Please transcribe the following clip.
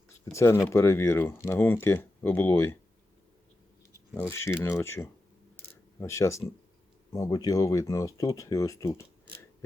Спеціально перевірив на гумки облой на ущільнювачу. Ось зараз, мабуть, його видно ось тут і ось тут.